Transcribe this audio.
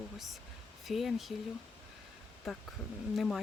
Якогось фенхелю. Так, немає.